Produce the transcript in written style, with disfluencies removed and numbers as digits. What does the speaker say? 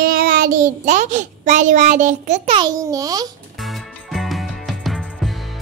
അംഗനവാടിയിലെ പരിപാടിയൊക്കെ കഴിഞ്ഞേ.